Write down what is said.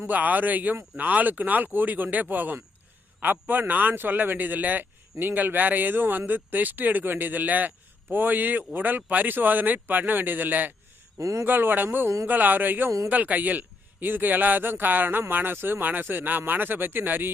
ஆரோக்கியம் நாளுக்கு நாள் கூடிக்கொண்டே போகும். அப்போ நான் சொல்ல வேண்டியதில்லை, நீங்கள் வேறு எதுவும் வந்து டெஸ்ட் எடுக்க வேண்டியதில்லை, போய் உடல் பரிசோதனை பண்ண வேண்டியதில்லை. உங்கள் உடம்பு உங்கள் ஆரோக்கியம் உங்கள் கையில். இதுக்கு எல்லாத்துக்கும் காரணம் மனசு. மனசு. நான் மனசை பற்றி நிறைய.